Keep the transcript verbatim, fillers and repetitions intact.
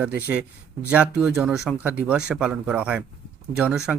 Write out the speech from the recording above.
দেশে জাতীয় জনসংখ্যা দিবস পালন করা হয়। জনসংখ্যা।